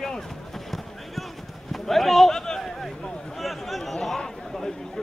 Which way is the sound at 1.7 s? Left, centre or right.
Centre.